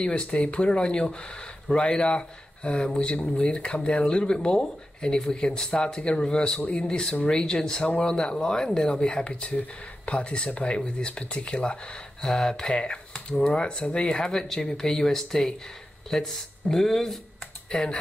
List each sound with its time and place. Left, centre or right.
0.0 s speech: left
12.2 s speech: centre